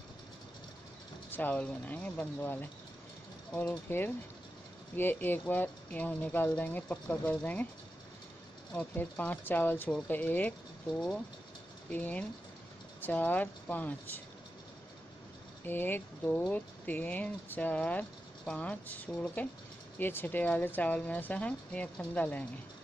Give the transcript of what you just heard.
चावल बनाएंगे बंद वाले। और फिर ये एक बार यूँ निकाल देंगे, पक्का कर देंगे। और फिर 5 चावल छोड़कर 1 2 3 4 5, 1 2 3 4 5 छोड़ के ये छठे वाले चावल में से हम ये फंदा लेंगे।